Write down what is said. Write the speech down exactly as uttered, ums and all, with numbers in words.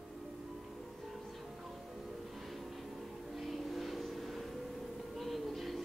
Sarap-sarap ko. Ay, parang.